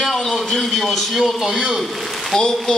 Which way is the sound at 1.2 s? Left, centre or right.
Centre.